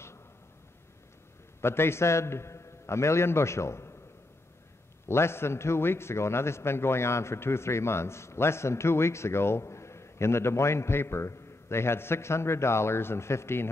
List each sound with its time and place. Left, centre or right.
1.6 s a man's voice: left
5.0 s a man's voice: left